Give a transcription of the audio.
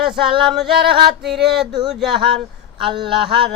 সালাম যার খাতিরে দু জাহান আল্লাহ।